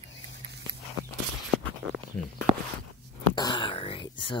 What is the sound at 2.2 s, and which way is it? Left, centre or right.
Speech, centre.